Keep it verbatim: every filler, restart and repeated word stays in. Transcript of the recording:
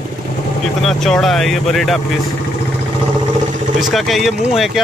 कितना चौड़ा है ये बरेडा फिश। इसका क्या ये मुंह है क्या?